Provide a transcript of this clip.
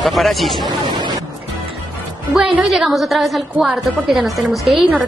Paparazzis. Bueno, y llegamos otra vez al cuarto porque ya nos tenemos que ir. No.